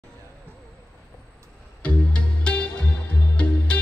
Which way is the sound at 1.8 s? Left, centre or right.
Centre.